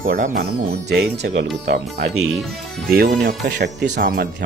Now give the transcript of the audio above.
కూడా మనము జయించగలుగుతాము. అది దేవుని యొక్క శక్తి సామర్థ్యం.